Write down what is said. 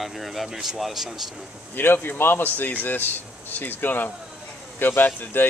Here, and that makes a lot of sense to me. You know, if your mama sees this, she's going to go back to the day.